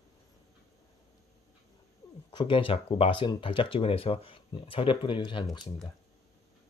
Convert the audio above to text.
크기는 작고 맛은 달짝지근해서 사료 뿌려줘서 잘 먹습니다.